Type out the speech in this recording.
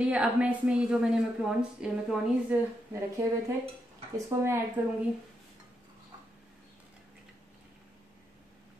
ये अब मैं इसमें ये जो मैंने मैक्रोनीज रखे हुए थे इसको मैं ऐड करूँगी।